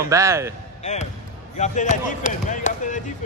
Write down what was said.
I'm bad. Hey, you gotta play that defense, man. You gotta play that defense.